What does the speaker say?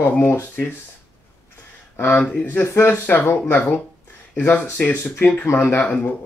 Mortis, and it's the first level is, as it says, Supreme Commander, and